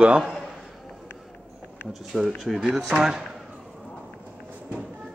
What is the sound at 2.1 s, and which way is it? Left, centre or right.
A man's voice, centre.